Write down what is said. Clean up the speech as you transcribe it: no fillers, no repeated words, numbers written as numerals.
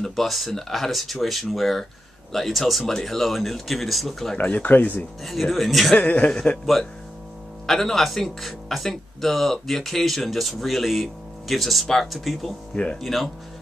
The bus, and I had a situation where, like, you tell somebody hello and they'll give you this look like, Like you're crazy. "The hell are you doing?" Yeah. But I don't know. I think the occasion just really gives a spark to people. You know.